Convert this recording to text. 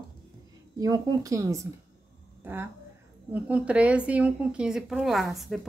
E um com 15, tá? Um com 13 e um com 15 pro laço. Depois